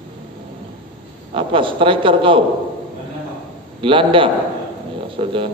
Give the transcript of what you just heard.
Apa striker kau? Gelandang. Ya, asal jangan.